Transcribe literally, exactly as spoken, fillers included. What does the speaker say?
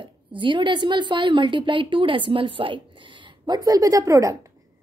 zero decimal five multiply two decimal five. What will be the product?